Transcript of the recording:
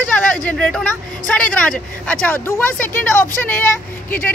ज़्यादा जनरेट होना साढ़े ग्रां च। अच्छा, दूआ सैकंड ऑप्शन एह् ऐ कि जेह्ड़ी